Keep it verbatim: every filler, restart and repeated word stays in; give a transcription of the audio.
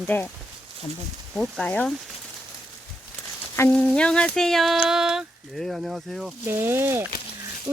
네, 한번 볼까요? 안녕하세요. 네, 안녕하세요. 네.